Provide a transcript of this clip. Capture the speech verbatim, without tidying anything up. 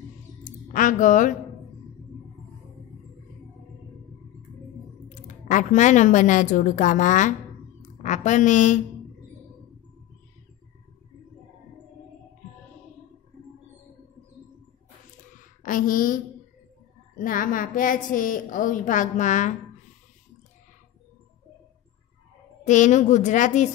આગળ આઠમા નંબરના જોડકામાં આપણને અહીં નામ આપ્યા છે અ વિભાગમાં, તેનું ગુજરાતી.